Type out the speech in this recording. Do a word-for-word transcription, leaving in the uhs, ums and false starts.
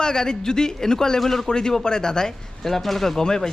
গাড়ীত যদি এনেকুৱা লেভেলৰ কৰি দিব পাৰে দাদাই, তেতিয়াহ'লে আপোনালোকে গমেই পাইছে।